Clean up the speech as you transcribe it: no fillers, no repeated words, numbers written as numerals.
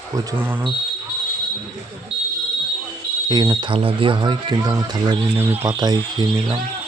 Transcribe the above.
প্রচুর মানুষ। এখানে থালা দেওয়া হয়, কিন্তু আমি থালা নিয়ে আমি পাতায় খেয়ে নিলাম।